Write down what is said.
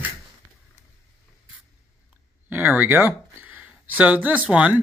There we go. So this one